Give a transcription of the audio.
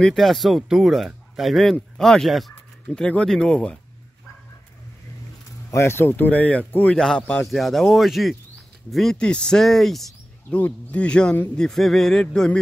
Bonita é a soltura, tá vendo? Ó, Gerson, entregou de novo, ó. Olha a soltura aí, ó. Cuida, rapaziada. Hoje, 26 de fevereiro de